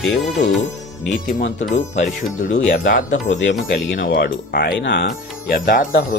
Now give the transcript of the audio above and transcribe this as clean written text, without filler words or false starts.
దేవుడు నీతిమంతుడు, పరిశుద్ధుడు, యథార్థ హృదయం కలిగిన వాడు. ఆయన యథార్థ